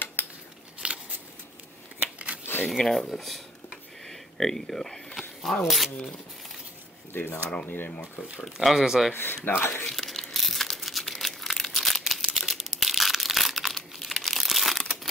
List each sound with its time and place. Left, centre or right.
0.0 s scissors: left
0.8 s a sound: right
2.1 s a sound: right
2.8 s speech: centre
5.1 s a sound: centre
7.1 s speech: left
8.4 s speech: centre
9.1 s speech: left
9.8 s crumpling: centre